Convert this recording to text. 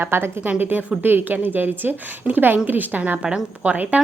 അപ്പോൾ അതൊക്കെ കണ്ടിട്ട് ഫുഡ് കഴിക്കാമെന്ന് വിചാരിച്ച്. എനിക്ക് ഭയങ്കര ഇഷ്ടമാണ് ആ പടം. കുറേ തവണ.